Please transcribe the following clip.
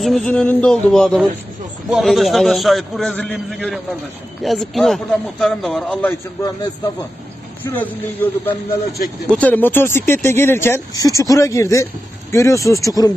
Gözümüzün önünde oldu bu adamın. Bu arkadaşlar da şahit. Bu rezilliğimizi görüyorsun kardeşim. Yazık günah. Burada muhtarım da var. Allah için buranın esnafı. Şu rezilliği gördü. Ben neler çektim. Bu tarı motosikletle gelirken şu çukura girdi. Görüyorsunuz çukurun.